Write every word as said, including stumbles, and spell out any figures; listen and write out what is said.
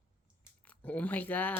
Oh my god.